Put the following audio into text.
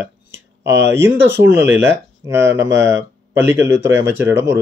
இந்த சூழ்நிலையில் நம்ம பள்ளிக்கல்வித்துறை அமைச்சரிடம் ஒரு